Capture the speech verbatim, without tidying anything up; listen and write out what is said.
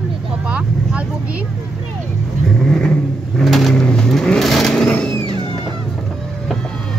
Opa, al Bubi.